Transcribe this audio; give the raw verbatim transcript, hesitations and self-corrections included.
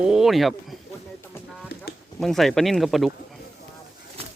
นี่ครับ มึงใส่ปลานิ่นกับปลาดุก